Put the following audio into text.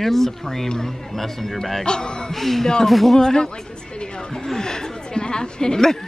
Supreme messenger bag. No, what? Don't like this video. That's what's gonna happen.